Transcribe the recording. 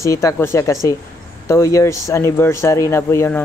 Bisita ko siya kasi 2 years anniversary na po yun.